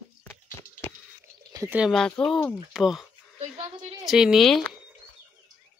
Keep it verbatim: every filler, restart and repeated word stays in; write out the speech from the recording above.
Khe ma khe bo chini.